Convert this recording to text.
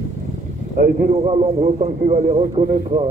Allez, tu l'auras l'ombre autant que tu vas les reconnaître.